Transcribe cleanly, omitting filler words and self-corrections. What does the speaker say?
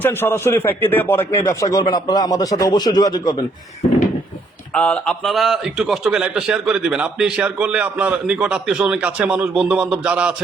সরাসরি ফ্যাক্টরি থেকে প্রোডাক্ট নিয়ে ব্যবসা করবেন, আপনারা আমাদের সাথে অবশ্যই যোগাযোগ করবেন। আর আপনারা একটু কষ্ট করে লাইভটা শেয়ার করে দিবেন। আপনি শেয়ার করলে আপনার নিকট আত্মীয় স্বজনের কাছে মানুষ, বন্ধু বান্ধব যারা আছে।